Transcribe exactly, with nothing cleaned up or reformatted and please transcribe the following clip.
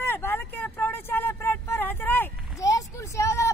ಬಾಲಕಿಯರ ಪ್ರೌಢಶಾಲೆ parade per ಹಾಜರಾಯ್. J school ಸೇವಾದಳ.